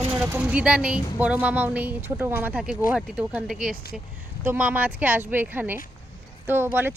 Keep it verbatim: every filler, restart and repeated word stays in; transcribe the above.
অন্যরকম, দিদা নেই, বড় মামাও নেই, ছোট মামা থাকে গুয়াহাটিতে, ওখান থেকে এসছে। তো মামা আজকে আসবে এখানে, তো বলে।